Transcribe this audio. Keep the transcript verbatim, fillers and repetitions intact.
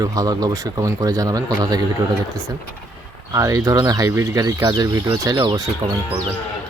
ভালো লাগলে অবশ্যই কমেন্ট করে জানাবেন কোথা থেকে ভিডিওটা দেখতেছেন। আর এই ধরনের হাইব্রিড গাড়ির কাজের ভিডিও চাইলে অবশ্যই কমেন্ট করবেন।